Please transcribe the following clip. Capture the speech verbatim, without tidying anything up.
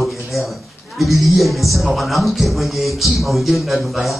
Unielewe. Biblia imesema mwanamke mwenye hekima hujenga nyumba yake.